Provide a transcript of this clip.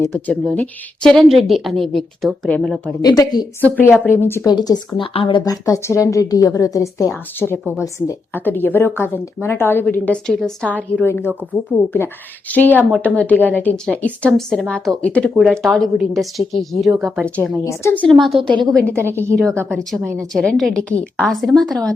నేపథ్యంలోనే చరణ్ రెడ్డి అనే వ్యక్తితో ప్రేమలో పడింది. ఇంతకీ సుప్రియ ప్రేమించి పెళ్లి చేసుకున్న ఆవిడ భర్త చరణ్ రెడ్డి ఎవరో తెలిస్తే ఆశ్చర్యపోవాల్సిందే. అతడు ఎవరో కాదండి, మన టాలీవుడ్ ఇండస్ట్రీలో స్టార్ హీరోయిన్ గా ఒక ఊపు ఊపిన శ్రేయ మొట్టమొదటిగా నటించిన ఇష్టం సినిమాతో ఇతడు కూడా టాలీవుడ్ ఇండస్ట్రీకి హీరోగా పరిచయం అయ్యారు. ఇష్టం సినిమాతో తెలుగు వెండితెరకి హీరోగా పరిచయమైన చరణ్ రెడ్డికి ఆ సినిమా తర్వాత